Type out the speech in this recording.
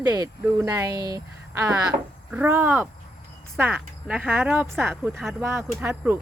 เดตดูใน รอบ สระนะคะ รอบสระครูทัศน์ว่าครูทัศน์ปลูก